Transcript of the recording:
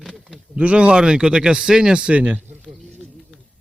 Дуже гарненько, таке синє-синє.